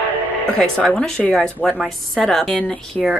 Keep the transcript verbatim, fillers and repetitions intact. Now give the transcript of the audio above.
Okay, so I want to show you guys what my setup in here.